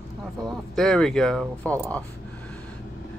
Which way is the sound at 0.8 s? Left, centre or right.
Centre.